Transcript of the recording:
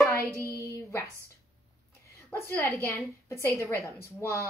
Tidy, rest. Let's do that again, but say the rhythms. 1,